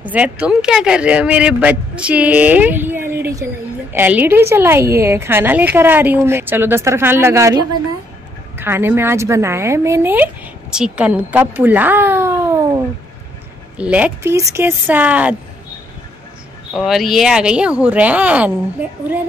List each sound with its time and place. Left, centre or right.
0.1 s speech: centre
16.7 s speech: centre